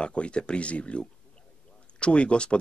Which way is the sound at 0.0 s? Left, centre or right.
Left.